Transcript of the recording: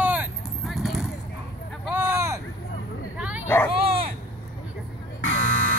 1, 1, 1.